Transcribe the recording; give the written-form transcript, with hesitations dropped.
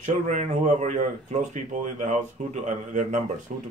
Children, whoever your close people in the house, who to their numbers, who to.